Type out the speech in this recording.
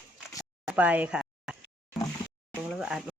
ไปค่ะ แล้วก็อัด